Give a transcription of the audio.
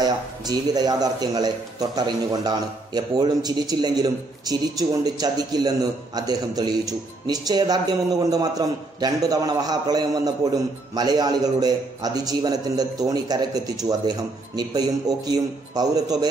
ജീവിത യാഥാർത്ഥ്യങ്ങളെ തൊട്ടറിഞ്ഞുകൊണ്ടാണ്. എപ്പോഴും ചിരിച്ചില്ലെങ്കിലും ചിരിച്ചുകൊണ്ട് ചതിക്കില്ലെന്ന് അദ്ദേഹം തെളിയിച്ചു. നിശ്ചയദാർഢ്യമൊന്നുകൊണ്ട് മാത്രം 2 തവണ മഹാപ്രളയം വന്നപ്പോഴും മലയാളികളുടെ അതിജീവനത്തിന്റെ തോണി കരക്കെത്തിച്ചു അദ്ദേഹം. നിപ്പയും ഓക്കിയും പൗരത്വ